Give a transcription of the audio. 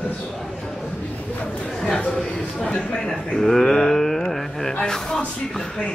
The plane, I think. I can't sleep in the plane.